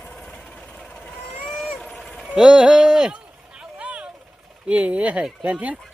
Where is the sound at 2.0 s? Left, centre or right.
Centre.